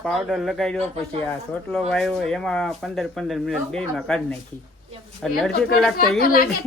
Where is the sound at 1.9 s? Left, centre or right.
Centre.